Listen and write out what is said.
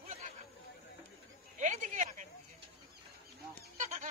এইদিকে।